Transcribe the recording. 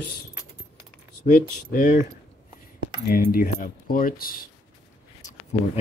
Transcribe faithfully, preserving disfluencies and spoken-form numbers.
Switch there, and you have ports for